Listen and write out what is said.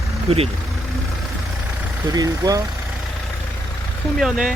그릴과 후면에.